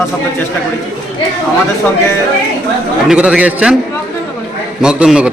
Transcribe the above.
যথাসাধ্য চেষ্টা করেছি। আমাদের সঙ্গে আপনি কোথা থেকে এসেছেন? মকদমনগর।